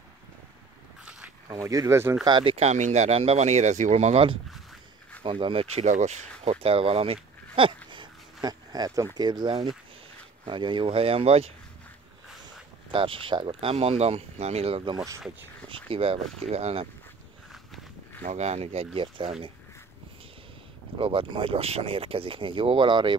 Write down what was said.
Amúgy üdvözlünk, Árdikám, minden rendben van, érezd jól magad. Mondom, 5 csillagos hotel valami. El tudom képzelni. Nagyon jó helyen vagy. Társaságot nem mondom, nem illatdomos, hogy most kivel vagy kivel nem. Magánügy egyértelmű. Lovad majd lassan érkezik még jóval arrébb.